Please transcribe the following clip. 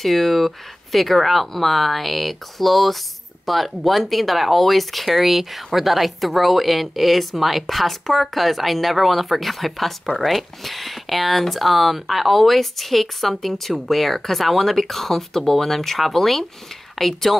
To figure out my clothes, but one thing that I always carry or that I throw in is my passport, because I never want to forget my passport, right? And I always take something to wear because I want to be comfortable when I'm traveling. I don't